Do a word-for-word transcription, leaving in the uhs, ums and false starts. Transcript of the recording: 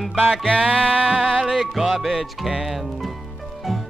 Back alley garbage can.